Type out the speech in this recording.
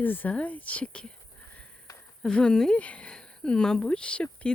Зайчики. Вони, мабуть, що підуть.